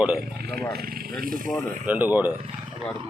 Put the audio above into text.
கோடு. இந்த பாரு, ரெண்டு கோடு. ரெண்டு கோடு. பாரு.